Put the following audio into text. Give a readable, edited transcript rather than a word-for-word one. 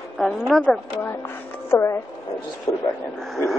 Got another black thread. Just put it back in.